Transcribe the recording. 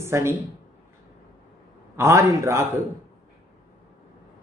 Shani, 6இல் Rahu.